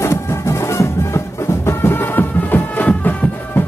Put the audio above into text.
(no speech)